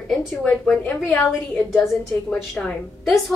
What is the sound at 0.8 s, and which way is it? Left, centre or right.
Speech, centre.